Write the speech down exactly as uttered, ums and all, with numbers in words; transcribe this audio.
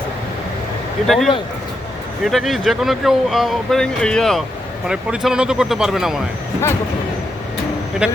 এটা কি এটা কি যে কোনো কেউ ওপেনিং ইয়া মানে পরিচালনা তো করতে পারবে না মনে হয়? হ্যাঁ, করতে পারবে। এটা।